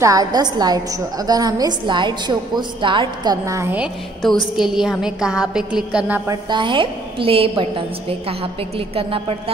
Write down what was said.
Start the slide show. अगर हमें slide show को स्टार्ट करना है तो उसके लिए हमें कहाँ पे क्लिक करना पड़ता है? प्ले बटन्स पे। कहाँ पे क्लिक करना पड़ता?